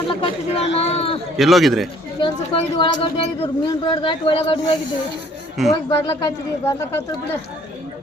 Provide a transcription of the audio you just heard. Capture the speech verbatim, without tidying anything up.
ಬರ್ಲಕತ್ತಿದೀವಿ ಅಣ್ಣ. ಎಲ್ಲೋಗಿದ್ರಿ? ಕೆಲ್ಸಕ್ಕೆ ಹೋಗಿದ್ವಿ, ಒಳಗಡೆ ಹೋಗಿದ್ರು, ಮೇನ್ ರೋಡ್ ದಾಟಿ ಒಳಗಡೆ ಹೋಗಿದ್ವಿ. ಹೋಗಿ ಬರ್ಲಕತ್ತಿದ್ವಿ, ಬರ್ಲಕತ್ರ ಬಿಡ.